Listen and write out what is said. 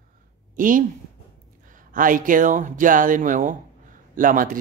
Y ahí quedó ya de nuevo la matriz.